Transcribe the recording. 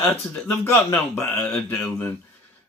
They've got no better to do than